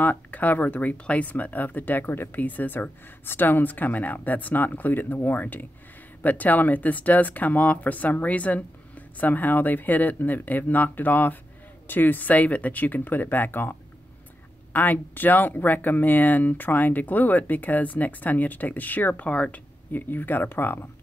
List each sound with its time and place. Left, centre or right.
0.0 s speech: left